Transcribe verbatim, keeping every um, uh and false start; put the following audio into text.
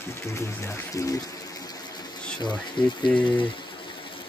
دو روز اخیر شاهد.